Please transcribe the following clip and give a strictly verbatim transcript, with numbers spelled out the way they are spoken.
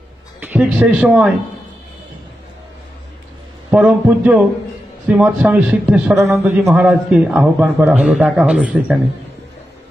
ঠিক সেই সময় পরম পূজ্য শ্রীমৎ স্বামী সিদ্ধেশ্বরানন্দজি মহারাজকে আহ্বান করা হলো, ডাকা হলো সেখানে।